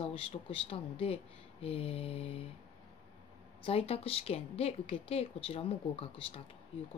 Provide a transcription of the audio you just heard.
を取得したので、在宅試験で受けて、こちらも合格したというこ